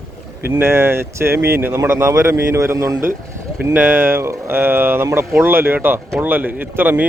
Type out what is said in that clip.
പിന്നെ ചേമീൻ, നമ്മുടെ നവര മീൻ വരുന്നുണ്ട്. പിന്നെ നമ്മുടെ പൊള്ളൽ കേട്ടോ, പൊള്ളൽ. ഇത്ര മീൻ.